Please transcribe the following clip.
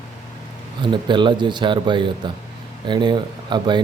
અને પહેલાં જે ચાર ભાઈ હતા એણે આ ભાઈ.